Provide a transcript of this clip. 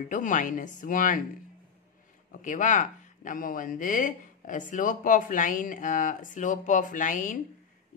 To -1. ஓகேவா? நம்ம வந்து slope of line.